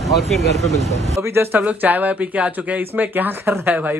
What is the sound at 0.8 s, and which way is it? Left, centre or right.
Speech, right.